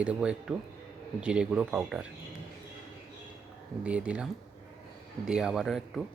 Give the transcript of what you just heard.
দেবো একটু জিরে গুঁড়ো পাউডার দিয়ে দিলাম। দিয়ে আবারও একটু।